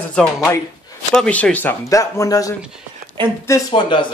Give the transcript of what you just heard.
Its own light. But let me show you something. That one doesn't, and this one doesn't.